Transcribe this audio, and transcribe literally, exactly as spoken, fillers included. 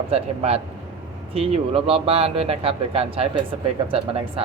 กำจัดเห็บหมัด ที่อยู่รอบๆบ้านด้วยนะครับ โดยการใช้เป็นสเปรย์กำจัดแมลงสาบ